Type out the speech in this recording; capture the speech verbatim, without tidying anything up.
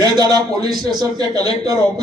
બે દાડા police station કે કલેક્ટર ઓફિસ.